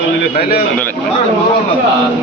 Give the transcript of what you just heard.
Belai.